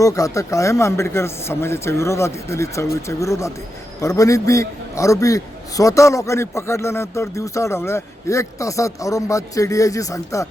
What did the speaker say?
खातं कायम आंबेडकर समाजाच्या विरोधात आहे, दलित चळवळीच्या विरोधात आहे. परभणीत बी आरोपी स्वतः लोकांनी पकडल्यानंतर दिवसाढवळ्या एक तासात औरंगाबादचे DIG सांगता.